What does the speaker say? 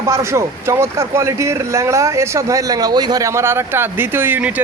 1200। চমৎকার কোয়ালিটির ল্যাংড়া, এরশাদ ভাইয়ের ল্যাংড়া। ওই ঘরে আমার আর একটা দ্বিতীয় ইউনিটের।